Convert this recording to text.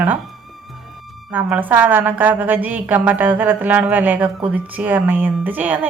നമ്മൾ സാധാരണക്കാർക്കൊക്കെ ജീവിക്കാൻ പറ്റാത്ത തരത്തിലാണ് വിലയൊക്കെ കുതിച്ച് കയറണത്. എന്ത് ചെയ്യാന്ന്.